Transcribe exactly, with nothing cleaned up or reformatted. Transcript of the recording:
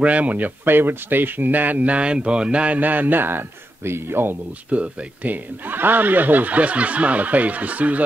On your favorite station, ninety-nine point nine nine nine, the Almost Perfect ten. I'm your host, Desmond Smiley Face D'Souza.